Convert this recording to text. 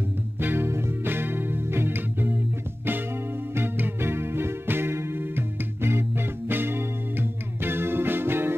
(no speech)